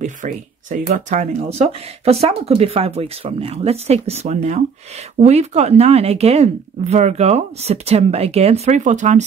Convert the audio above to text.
Be free. So you got timing also. For some, it could be 5 weeks from now. Let's take this one now. We've got 9 again, Virgo, September again, 3-4 times.